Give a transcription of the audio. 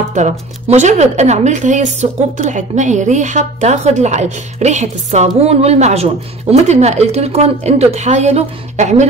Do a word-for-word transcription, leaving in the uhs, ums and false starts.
معطرة. مجرد أنا عملت هي الثقوب طلعت معي ريحة بتاخذ العقل، ريحة الصابون والمعجون. ومثل ما قلت لكم أنتم تحايلوا اعملوا.